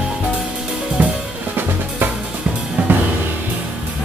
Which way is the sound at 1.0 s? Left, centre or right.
Right.